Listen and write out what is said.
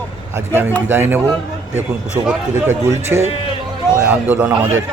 আজকে আমি বিদায় নেব। দেখুন কুশপুত্তলিকা ঝুলছে, সবাই আন্দোলন আমাদের।